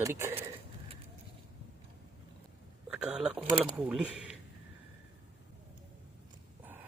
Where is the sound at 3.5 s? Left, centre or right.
Centre.